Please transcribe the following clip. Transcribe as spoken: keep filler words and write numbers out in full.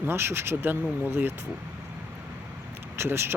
Нашу щоденну молитву, через